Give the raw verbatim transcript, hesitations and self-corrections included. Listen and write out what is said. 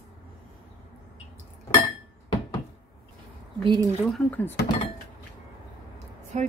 미림도 한 큰술.